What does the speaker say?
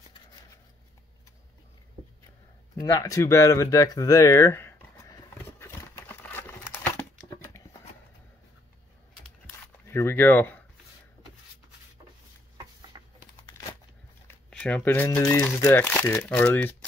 Not too bad of a deck there. Here we go. Jumping into these decks here, or these